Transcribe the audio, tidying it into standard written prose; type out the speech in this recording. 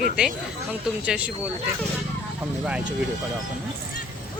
घेते, मग तुमच्याशी बोलते. आम्ही बायचे व्हिडिओ काढू आपण.